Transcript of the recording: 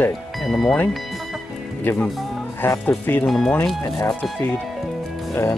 In the morning, give them half their feed in the morning and half their feed.